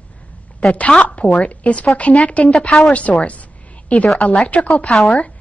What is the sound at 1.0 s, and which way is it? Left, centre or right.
A woman's voice, left.